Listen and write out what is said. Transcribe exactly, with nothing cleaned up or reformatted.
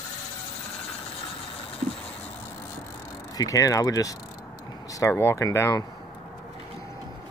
If you can, I would just start walking down.